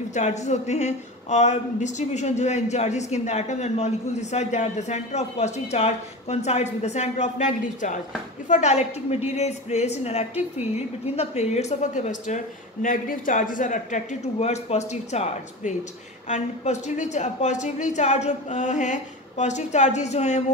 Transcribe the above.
Charges होते हैं और distribution जो है इन charges के अंदर atoms and molecules is such that the center of positive charge coincides with the center of negative charge. If a dielectric material is placed in electric field between the plates of a capacitor, negative charges are attracted towards positive charge plate and positively charge है, positive charges जो हैं वो।